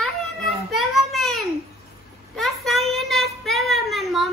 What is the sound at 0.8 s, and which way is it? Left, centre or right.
Child singing, centre.